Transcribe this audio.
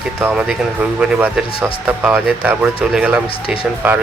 তো আমাদের এখানে রবিবারে বাজারে সস্তা পাওয়া যায়। তারপরে চলে গেলাম স্টেশন পার।